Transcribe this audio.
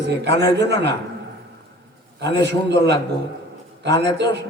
কানের জন্য না, কানে সুন্দর লাগবো, কানে তো।